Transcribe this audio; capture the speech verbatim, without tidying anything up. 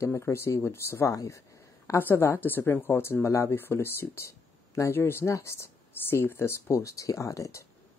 Democracy would survive. After that, the Supreme Court in Malawi followed suit. Nigeria is next. Save this post, he added.